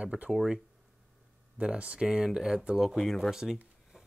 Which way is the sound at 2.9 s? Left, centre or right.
Centre.